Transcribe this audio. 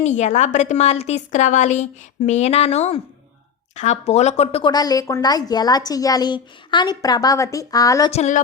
ఎలా బ్రతిమాలు తీసుకురావాలి, మీనాను ఆ పూల కొట్టు కూడా లేకుండా ఎలా చెయ్యాలి అని ప్రభావతి ఆలోచనలో.